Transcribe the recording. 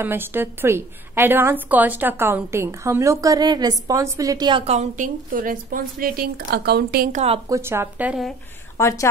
Semester 3 advance cost accounting. हम लोग कर रहे हैं रिस्पॉन्सिबिलिटी अकाउंटिंग। तो रिस्पॉन्सिबिलिटी अकाउंटिंग का आपको चैप्टर है और।